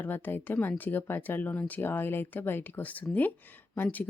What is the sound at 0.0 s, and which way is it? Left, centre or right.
Speech, left.